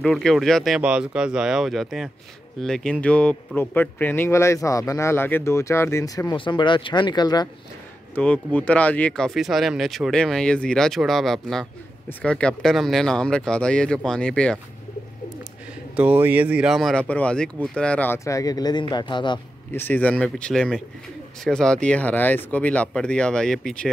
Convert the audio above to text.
उड़ के उड़ जाते हैं, बाज़ का ज़ाया हो जाते हैं, लेकिन जो प्रॉपर ट्रेनिंग वाला हिसाब है ना, हालांकि 2-4 दिन से मौसम बड़ा अच्छा निकल रहा है। तो कबूतर आज ये काफ़ी सारे हमने छोड़े हुए हैं। ये ज़ीरा छोड़ा हुआ है अपना, इसका कैप्टन हमने नाम रखा था, ये जो पानी पे है। तो ये ज़ीरा हमारा परवाज़ी कबूतर है, रात रह के अगले दिन बैठा था इस सीज़न में पिछले में। इसके साथ ये हरा है, इसको भी लापड़ दिया हुआ है, ये पीछे।